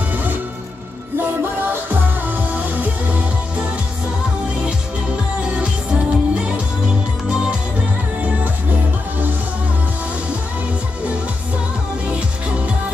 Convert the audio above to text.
날 보러 와. 그대 발걸음 소리 내 마음이 설레고 있는 걸 알아요. 날 보러 와. 날 찾는 목소리. 한.